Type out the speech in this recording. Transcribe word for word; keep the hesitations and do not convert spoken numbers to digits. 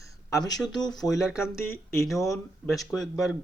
আমি শুধু পৈলারকান্দি ইউনিয়ন বেশ কয়েকবার।